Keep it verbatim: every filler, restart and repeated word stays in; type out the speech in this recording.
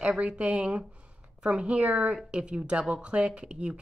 Everything. From here, if you double click, you